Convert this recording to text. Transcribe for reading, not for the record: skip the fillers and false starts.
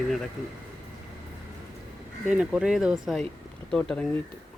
നടക്കുന്നു. ഇതന്നെ കുറേ ദിവസമായി പുറത്തോട്ടിറങ്ങിയിട്ട്.